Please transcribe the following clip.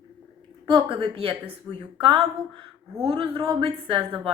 Поки ви п'єте свою каву, гуру зробить все за вас.